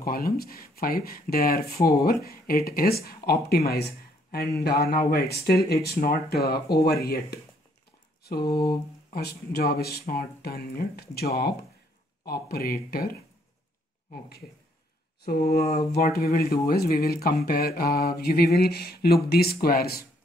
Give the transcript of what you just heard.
Columns 5. Therefore it is optimized. And now wait, still it's not over yet. So our job is not done yet. Job operator. Okay, so what we will do is we will compare, we will look these squares.